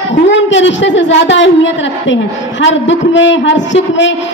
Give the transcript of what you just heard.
खून के रिश्ते से ज़्यादा अहमियत रखते हैं। हर दुख में, हर सुख में।